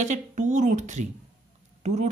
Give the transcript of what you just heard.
আছে 2 √3, 2 root.